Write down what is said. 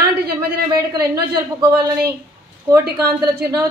ఇలాంటి జన్మదిన వేడుకలు ఎన్నో జరుపుకోవాలని, కోటి కాంతుల చిరునవ్వు.